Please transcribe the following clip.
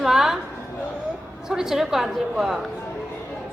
마. 소리 지를 거야, 안 지를 거야?